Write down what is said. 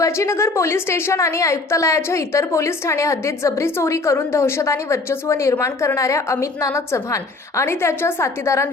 Shivajinagar police station आणि आयुक्तालयाच्या इतर पोलीस ठाणे हद्दीत जबरी चोरी करून दहशत आणि वर्चस्व निर्माण करणाऱ्या अमित नाना चव्हाण आणि त्याच्या साथीदारांविरोधात.